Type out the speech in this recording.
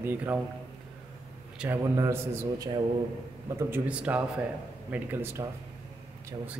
देख रहा हूँ, चाहे वो नर्सेज हो, चाहे वो मतलब जो भी स्टाफ है, मेडिकल स्टाफ, चाहे वो।